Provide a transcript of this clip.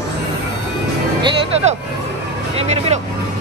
Ini tuh. Yang biru-biru.